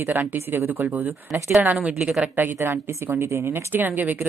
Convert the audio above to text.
ಈ ತರ ಅಂಟಿಸಿ ತೆಗೆದುಕೊಳ್ಬಹುದು. ನೆಕ್ಸ್ಟ್ ನಾನು ಮಿಡ್ಲಿಗೆ ಕರೆಕ್ಟ್ ಆಗಿ ಈ ತರ ಅಂಟಿಸಿಕೊಂಡಿದ್ದೇನೆ. ನೆಕ್ಸ್ಟ್ ನಮಗೆ ಬೇಕಿರೋ.